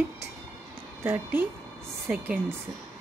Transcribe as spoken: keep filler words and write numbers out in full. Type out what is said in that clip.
Thirty seconds.